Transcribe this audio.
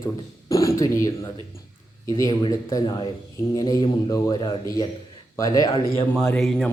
തുനിയുന്നത്. ഇത് എവിടുത്തെ ന്യായം? ഇങ്ങനെയുമുണ്ടോ ഒരളിയൻ? പല അളിയന്മാരെയും.